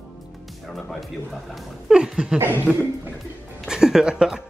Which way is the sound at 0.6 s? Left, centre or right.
Centre.